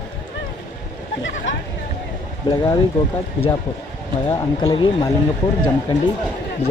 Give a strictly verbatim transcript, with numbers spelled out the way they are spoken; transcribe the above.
Belagavi, Gokak, Bijapur via Ankalagi, Mahalingapur, Jamkhandi.